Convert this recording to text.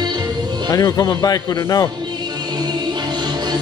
Anyone coming back with it now?